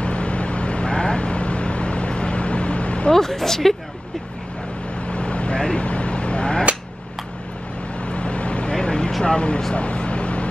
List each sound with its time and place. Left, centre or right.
0.0 s vehicle: left
3.1 s speech: centre
5.0 s vehicle: left
8.0 s vehicle: left